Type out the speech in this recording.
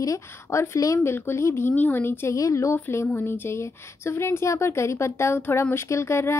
और फ्लेम बिल्कुल ही धीमी होनी चाहिए, लो फ्लेम होनी चाहिए। सो फ्रेंड्स, यहाँ पर करी पत्ता थोड़ा मुश्किल कर रहा।